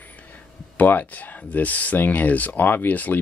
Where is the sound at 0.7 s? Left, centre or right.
Left.